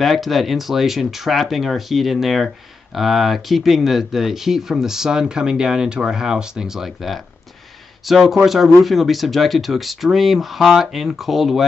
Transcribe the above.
Back to that insulation, trapping our heat in there, keeping the heat from the sun coming down into our house, things like that. So, of course, our roofing will be subjected to extreme hot and cold weather.